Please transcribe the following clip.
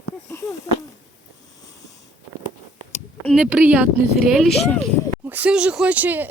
Неприятне зрелище. Максим вже хоче.